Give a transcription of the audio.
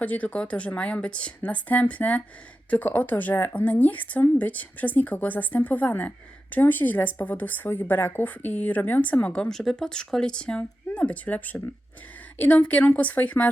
Chodzi tylko o to, że mają być następne, tylko o to, że one nie chcą być przez nikogo zastępowane. Czują się źle z powodu swoich braków i robią, co mogą, żeby podszkolić się na byciu lepszym. Idą w kierunku swoich marzeń.